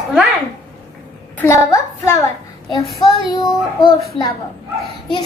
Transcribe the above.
1. Flower, flower. F-L-U-O, flower.